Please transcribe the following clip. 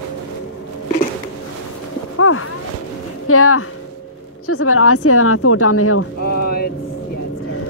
Oh, yeah, it's just a bit icier than I thought down the hill. Oh, it's terrible.